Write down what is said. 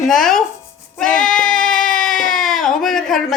있나요? 와! 마법의 칼을.